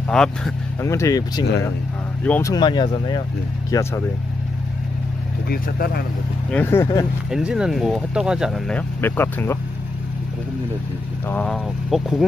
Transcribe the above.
아, 양면 테이프 붙인 거예요? 네. 아, 이거 엄청 많이 하잖아요. 네. 기아차들. 독일차 따라하는 거죠. 엔진은 뭐 했다고 하지 않았나요? 맵 같은 거? 고급 유닛. 아, 고급.